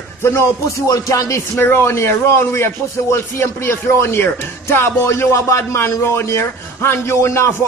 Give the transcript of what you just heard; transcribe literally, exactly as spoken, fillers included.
So now pussy hole can diss me round here, round here, pussy hole same place round here. Talk about you a bad man round here, and you not fuck.